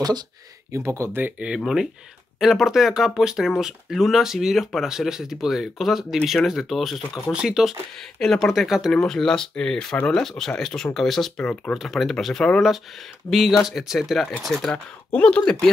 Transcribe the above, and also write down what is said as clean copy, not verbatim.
Cosas y un poco de money. En la parte de acá pues tenemos lunas y vidrios para hacer este tipo de cosas, divisiones de todos estos cajoncitos. En la parte de acá tenemos las farolas, o sea, estos son cabezas pero color transparente para hacer farolas, vigas, etcétera, etcétera. Un montón de piezas.